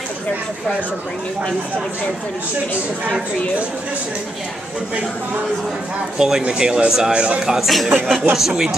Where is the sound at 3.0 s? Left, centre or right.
Right.